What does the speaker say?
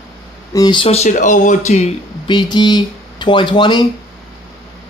Then you switch it over to BT 2020.